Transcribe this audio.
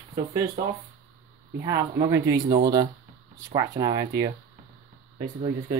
So first off, we have, I'm not going to do these in order, scratching out idea. Basically just going